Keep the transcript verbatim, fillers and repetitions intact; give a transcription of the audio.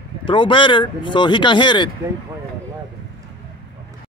Throw better so he can hit it. They play at eleven.